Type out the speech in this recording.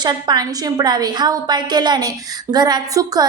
पाणी शिंपडावे. हा उपाय केल्याने घरात सुख.